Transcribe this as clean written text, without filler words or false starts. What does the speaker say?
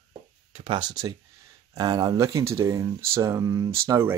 capacity, and I'm looking to doing some snow